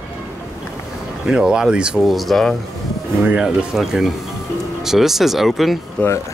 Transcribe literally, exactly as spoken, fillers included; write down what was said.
We know a lot of these fools, dog. And we got the fucking... So this says open, but